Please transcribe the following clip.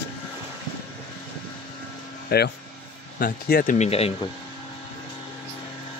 Ayo. Na kia te minka ingkoi.